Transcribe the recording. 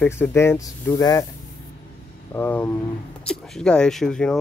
Fix the dents, do that. She's got issues, you know.